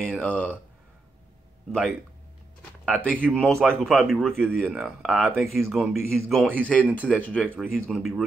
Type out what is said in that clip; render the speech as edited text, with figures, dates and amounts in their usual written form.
And like, I think he most likely will probably be Rookie of the Year now. I think he's heading into that trajectory. He's going to be